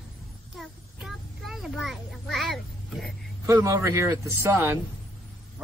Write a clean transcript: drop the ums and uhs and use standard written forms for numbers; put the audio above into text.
Put them over here at the sun.